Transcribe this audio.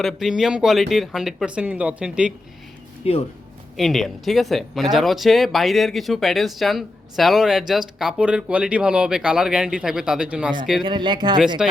Premium কোয়ালিটির 100% কিন্তু authentic pure Indian, ঠিক আছে? মানে যারা হচ্ছে বাইরের কিছু প্যাডেলস চান, স্যালোর অ্যাডজাস্ট, কাপড়ের কোয়ালিটি ভালো হবে, কালার গ্যারান্টি থাকবে, তাদের জন্য আজকের এখানে লেখা আছে। ড্রেসটা।